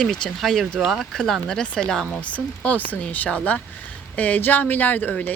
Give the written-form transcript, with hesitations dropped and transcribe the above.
Bizim için hayır dua kılanlara selam olsun. Olsun inşallah. Camiler de öyle.